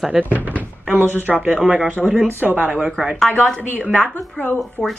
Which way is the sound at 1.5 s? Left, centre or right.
Centre.